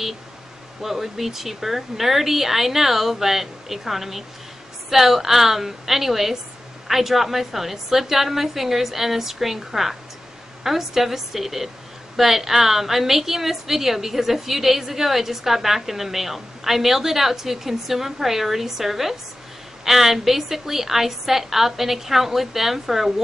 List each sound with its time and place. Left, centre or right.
0.8 s a woman's voice: centre